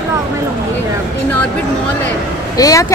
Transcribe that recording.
में लूंगी। Inorbit mall है। ये यहाँ।